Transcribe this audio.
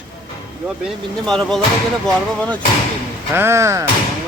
Ya benim bindiğim arabalara göre bu araba bana çok geliyor. He.